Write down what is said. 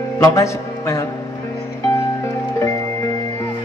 ร้องได้ใช่ไหมครับ?